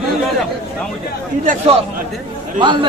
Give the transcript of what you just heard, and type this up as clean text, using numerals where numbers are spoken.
কি দেখছ? মাল।